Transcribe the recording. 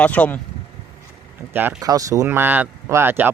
ชม หลังจากเข้าศูนย์มาว่าจะเอา